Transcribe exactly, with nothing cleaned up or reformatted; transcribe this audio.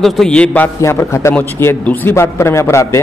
दोस्तों ये बात यहाँ पर खत्म हो चुकी है। दूसरी बात पर हम यहाँ पर आते हैं।